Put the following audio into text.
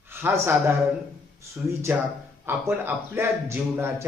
हा साधारण सुविचार आपण आपल्या जीवनाच्या.